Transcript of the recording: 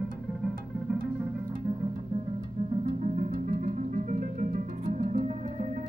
(no speech)